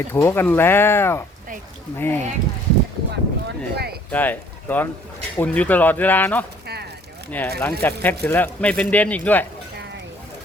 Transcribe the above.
โถกันแล้ว ใส่ นี่ สะดวกร้อนด้วย ใช่ร้อนอุ่นอยู่ตลอดเวลาเนาะ ค่ะเดี๋ยว เนี่ยหลังจากแพ็คเสร็จแล้วไม่เป็นเดนอีกด้วย ใช่